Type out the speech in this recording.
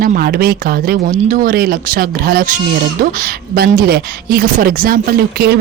ಮಾಡಬೇಕಾದ್ರೆ 1.5 ಲಕ್ಷ ಗೃಹಲಕ್ಷ್ಮಿಯರದ್ದು ಬಂದಿದೆ. ಈಗ ಫಾರ್ ಎಕ್ಸಾಂಪಲ್ ನೀವು.